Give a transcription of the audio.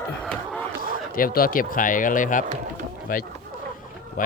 เตรียมตัวเก็บไข่กันเลยครับ ไว้